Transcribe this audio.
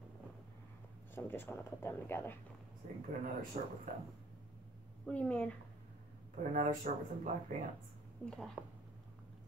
So I'm just going to put them together. So you can put another shirt with them. What do you mean? Put another shirt with them black pants. Okay.